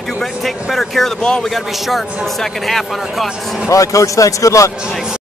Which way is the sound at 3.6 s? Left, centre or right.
Left.